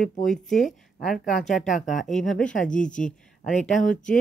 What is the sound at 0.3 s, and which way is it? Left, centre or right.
Speech, centre.